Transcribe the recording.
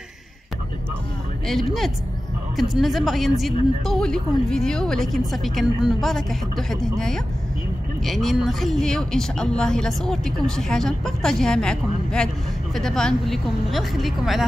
البنات كنت مازال باغية نزيد نطول لكم الفيديو، ولكن صافي كنظن بركة حد وحد هنايا، يعني نخليو ان شاء الله الا صورت لكم شي حاجة نبارطاجيها معكم من بعد. فدابا نقول لكم غير نخليكم على.